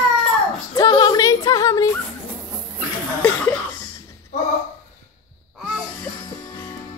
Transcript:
Tell Harmony, tell Harmony.